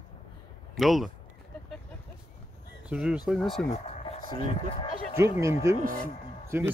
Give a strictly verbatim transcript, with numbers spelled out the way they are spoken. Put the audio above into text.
Не болды? Түсіріп жібере салайын, иә, сені? Түсірейік па? Жоқ, менікі емес. Сен.